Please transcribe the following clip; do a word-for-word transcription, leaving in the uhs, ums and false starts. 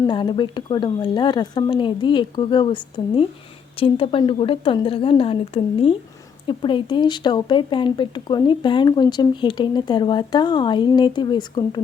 నానబెట్టుకోవడం వల్ల రసం అనేది ఎక్కువగా వస్తుంది, చింతపండు కూడా తొందరగా నానుతుంది. ఇప్పుడైతే స్టవ్ పై ప్యాన్ పెట్టుకొని ప్యాన్ కొంచెం హీట్ అయిన తర్వాత ఆయిల్ని అయితే వేసుకుంటున్నాను.